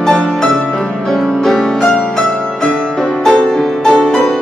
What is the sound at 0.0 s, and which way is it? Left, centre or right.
Music, centre.